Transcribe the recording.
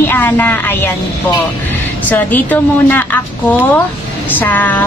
Ana, ayan po. So, dito muna ako sa